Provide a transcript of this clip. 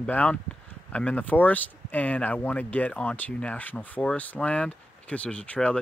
Bound. I'm in the forest and I want to get onto national forest land because there's a trail that